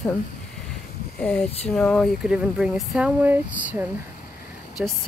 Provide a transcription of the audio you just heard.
And you know, you could even bring a sandwich and just